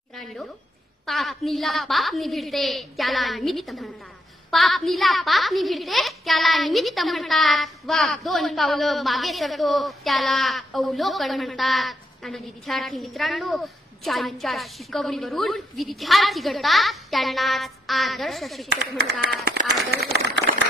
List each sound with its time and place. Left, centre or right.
0.1 s a woman's voice: centre
19.9 s speech: right